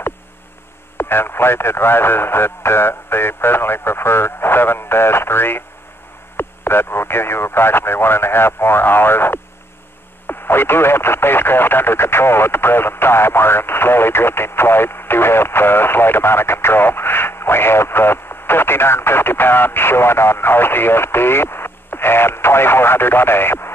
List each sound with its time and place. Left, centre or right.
0.9 s speech: left